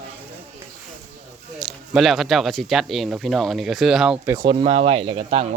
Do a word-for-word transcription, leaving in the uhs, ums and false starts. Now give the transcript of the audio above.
มาแล้วเขาเจ้าก็สิจัดเองเนาะพี่น้องอันนี้ก็คือเฮาไปค้นมาไว้แล้วก็ตั้ง